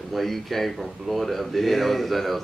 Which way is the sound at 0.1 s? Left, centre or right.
Centre.